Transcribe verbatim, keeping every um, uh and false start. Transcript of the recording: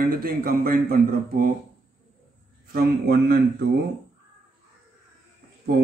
ரெண்டுத்தையும் கம்பைன் பண்ணுறப்போ from one and two. இப்போ.